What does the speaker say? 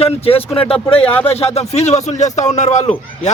చేసుకునేటప్పుడే 50% fee వసూలు చేస్తూ ఉన్నారు వాళ్ళు.